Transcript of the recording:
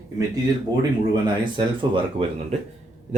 ഈ material body മുഴുവനായും self work വരുന്നുണ്ട്.